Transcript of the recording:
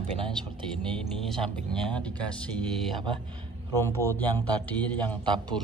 Tampilannya seperti ini. Ini sampingnya dikasih apa? Rumput yang tadi yang tabur.